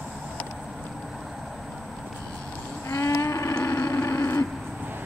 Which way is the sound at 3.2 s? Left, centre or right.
Left.